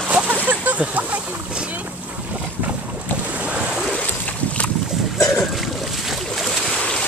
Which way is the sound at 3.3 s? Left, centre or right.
Right.